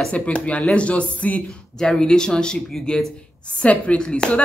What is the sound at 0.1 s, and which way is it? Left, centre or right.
Speech, left.